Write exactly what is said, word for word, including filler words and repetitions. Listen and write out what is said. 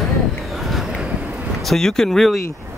So you can really